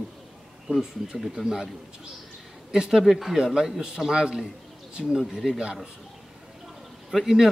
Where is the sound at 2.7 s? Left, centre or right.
Centre.